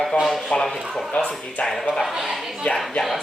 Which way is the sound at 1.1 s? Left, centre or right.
Left.